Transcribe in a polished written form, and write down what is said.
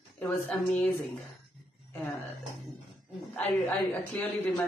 It was amazing. I clearly remember.